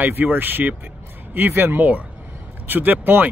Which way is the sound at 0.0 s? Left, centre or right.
Right.